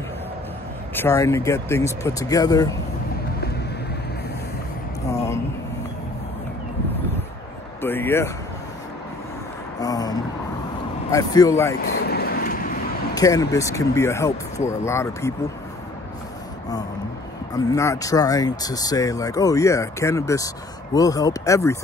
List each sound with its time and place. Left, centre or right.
0.9 s speech: centre
5.0 s a sound: centre
7.8 s speech: centre
9.8 s speech: centre
11.8 s vehicle: left
13.1 s speech: centre
17.6 s speech: centre